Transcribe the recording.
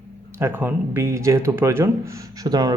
এখন বি যেহেতু প্রয়োজন, সুতরাং আমরা